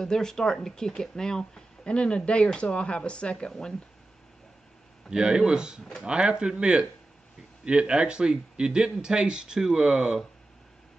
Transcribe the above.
They're starting to kick it now. And in a day or so, I'll have a second one. Yeah, it was, I have to admit, it didn't taste too.